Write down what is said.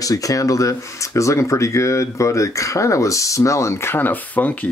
Actually candled it. It was looking pretty good, but it kind of was smelling kind of funky.